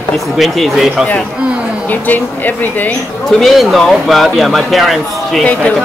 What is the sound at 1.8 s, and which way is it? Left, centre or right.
Speech, left.